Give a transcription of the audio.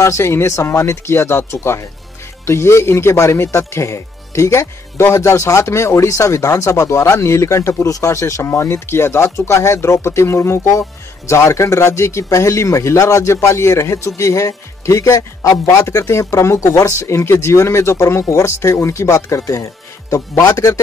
से इन्हें सम्मानित किया जा चुका है। तो ये इनके बारे में तथ्य है, ठीक है। 2007 में ओडिशा विधानसभा द्वारा नीलकंठ पुरस्कार से सम्मानित किया जा चुका है द्रौपदी मुर्मू को। झारखंड राज्य की पहली महिला राज्यपाल ये रह चुकी है, ठीक है। अब बात करते हैं प्रमुख वर्ष, इनके जीवन में जो प्रमुख वर्ष थे उनकी बात करते हैं। तो बात करते